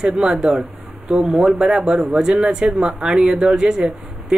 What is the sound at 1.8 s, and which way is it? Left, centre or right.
Speech, centre.